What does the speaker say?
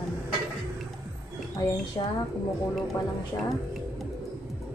Ayan siya, kumukulo pa lang siya.